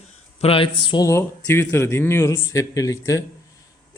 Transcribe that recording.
Pride Solo Tweeter'ı dinliyoruz hep birlikte.